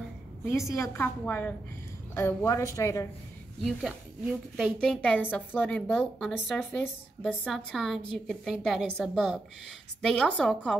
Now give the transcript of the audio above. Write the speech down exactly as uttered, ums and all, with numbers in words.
When you see a copper wire, a water strider, you can you they think that it's a floating boat on the surface, but sometimes you can think that it's a bug. They also are called.